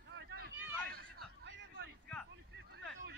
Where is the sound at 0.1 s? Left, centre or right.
Right.